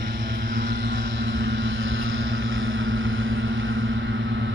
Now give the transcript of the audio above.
(no speech)